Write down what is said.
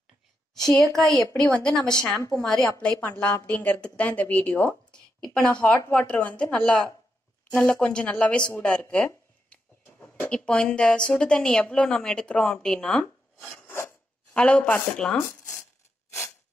ஷியக்காய் எப்படி வந்து நம்ம ஷாம்பு மாதிரி அப்ளை பண்ணலாம் அப்படிங்கிறதுக்கு தான் இந்த வீடியோ. இப்போ நான் ஹாட் வாட்டர் வந்து நல்லா நல்லா கொஞ்சம் நல்லாவே சூடாக இருக்குது. இப்போ இந்த சுடு தண்ணி எவ்வளோ நம்ம எடுக்கிறோம் அப்படின்னா அளவு பார்த்துக்கலாம்.